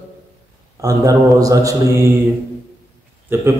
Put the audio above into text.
And that was actually the